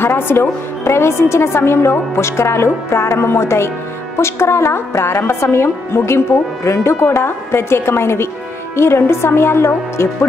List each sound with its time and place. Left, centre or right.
0.0 s a woman's voice: left